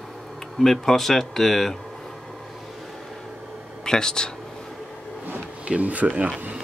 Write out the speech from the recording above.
Med påsat plast gennemføringer.